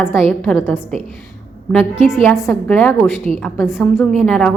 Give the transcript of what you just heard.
त्रासदायक ठरत असते. नक्कीच या सगळ्या गोष्टी आपण समजून घेणार आहोत.